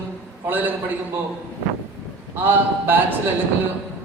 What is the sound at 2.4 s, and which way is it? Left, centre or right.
Speech, right.